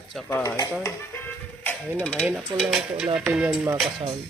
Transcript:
Tsaka ito, mahina, mahina po lang po natin yan mga kasound.